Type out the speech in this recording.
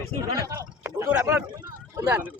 হুজুর, আপনার দেন।